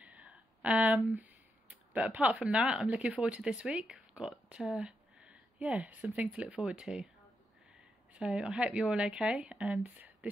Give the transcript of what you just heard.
But apart from that, I'm looking forward to this week. I've got, yeah, some things to look forward to. So I hope you're all okay, and this